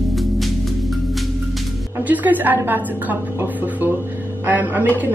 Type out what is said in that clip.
I'm just going to add about a cup of fufu. I'm making